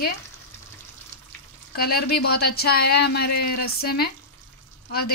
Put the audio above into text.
ये कलर भी बहुत अच्छा आया है हमारे रस्से में। और।